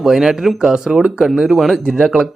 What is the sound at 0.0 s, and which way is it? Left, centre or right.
Speech, centre.